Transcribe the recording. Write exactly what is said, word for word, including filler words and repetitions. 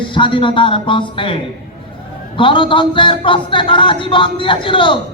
স্বাধীনতার প্রশ্নে, গণতন্ত্রের প্রশ্নে তারা জীবন দিয়েছিল।